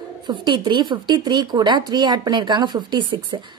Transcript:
53. 53 கூட 3 ஆட் பண்ணியிருக்காங்க, 56.